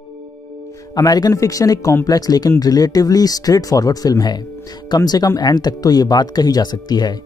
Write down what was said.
American fiction एक complex लेकिन relatively straight forward film है। कम से कम एंड तक तो ये बात कही जा सकती है।